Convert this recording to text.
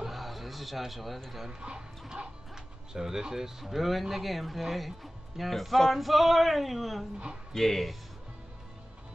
This is Joshua. What have they done? So this is... Ruin the gameplay. Not fun for anyone. Yeah.